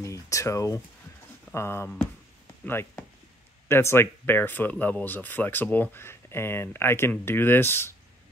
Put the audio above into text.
Toe. Like that's like barefoot levels of flexible, and I can do this.